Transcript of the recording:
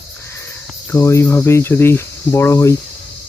তো এইভাবেই যদি বড় হই।